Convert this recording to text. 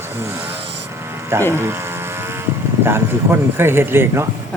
ตามที่คนเคยเฮ็ดเลขเนาะ